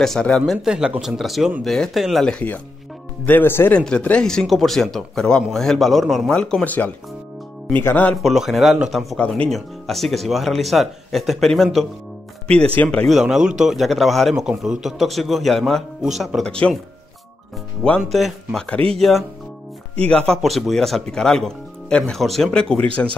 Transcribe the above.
Esa realmente es la concentración de este en la lejía. Debe ser entre 3 y 5%, pero vamos, es el valor normal comercial. Mi canal, por lo general, no está enfocado en niños, así que si vas a realizar este experimento, pide siempre ayuda a un adulto, ya que trabajaremos con productos tóxicos y además usa protección. Guantes, mascarilla y gafas por si pudiera salpicar algo. Es mejor siempre cubrirse en